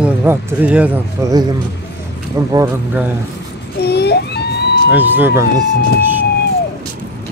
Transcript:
2, 3, 1, pa da idemo do Borongaja. Već dugo nisam išao.